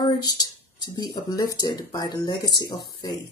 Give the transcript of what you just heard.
Encouraged to be uplifted by the legacy of faith.